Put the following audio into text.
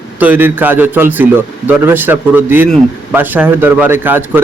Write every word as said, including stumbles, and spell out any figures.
তৈরির কাজও চলছিল। দরবেশরা পুরো দিন বাদশাহের দরবারে কাজ করে।